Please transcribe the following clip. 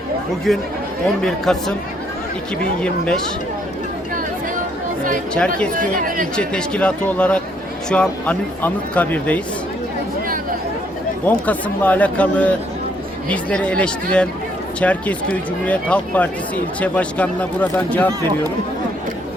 Bugün 11 Kasım 2025. Çerkezköy İlçe Teşkilatı olarak şu an Anıtkabir'deyiz. 10 Kasım'la alakalı bizleri eleştiren Çerkezköy Cumhuriyet Halk Partisi İlçe Başkanı'na buradan cevap veriyorum.